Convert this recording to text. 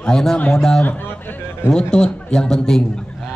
Ayeuna modal lutut yang penting.